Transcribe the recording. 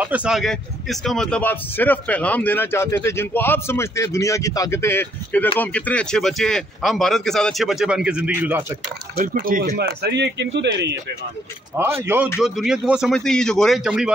वापस आ गए। इसका मतलब आप सिर्फ पैगाम देना चाहते थे जिनको आप समझते हैं दुनिया की ताकतें हैं कि देखो हम कितने अच्छे बच्चे हैं, हम भारत के साथ अच्छे बच्चे बन के ज़िंदगी गुजार सकते हैं। बिल्कुल ठीक है। सर, ये किनको दे रही है पैगाम? हाँ, जो दुनिया को वो समझते हैं, ये जो गोरे चमड़ी।